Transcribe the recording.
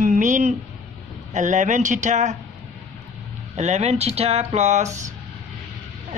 Mean 11 theta, 11 theta plus.